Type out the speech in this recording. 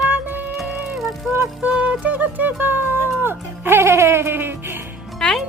네, 박수 박수, 최고 최고. 아이.